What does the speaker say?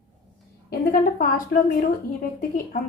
ఎందుకంటే పాస్ట్లో మీరు ఈ వ్యక్తికి